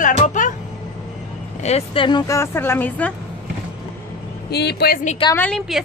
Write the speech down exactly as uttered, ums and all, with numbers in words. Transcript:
La ropa, este, nunca va a ser la misma. Y pues mi cama limpia.